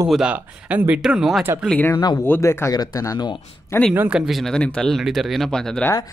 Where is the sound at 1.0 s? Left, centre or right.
Centre.